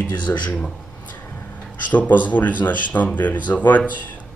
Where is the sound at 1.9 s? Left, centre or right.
Left.